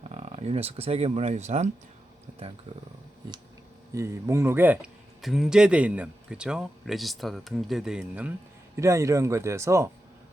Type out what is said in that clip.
유네스코 세계문화유산 어떤 이 목록에 등재돼 있는, 그죠? Registered 등재돼 있는 이러한 것에 대해서.